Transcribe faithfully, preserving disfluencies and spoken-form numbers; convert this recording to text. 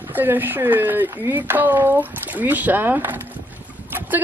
这个是鱼钩、鱼绳。这个。